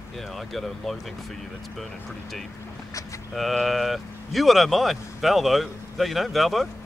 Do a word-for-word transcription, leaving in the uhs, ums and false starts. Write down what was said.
Yeah, I got a loathing for you that's burning pretty deep. Uh, you, I don't mind. Valvo. Is that your name, Valvo?